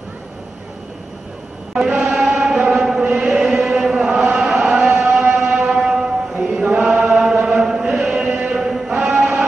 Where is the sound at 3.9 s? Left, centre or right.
Centre.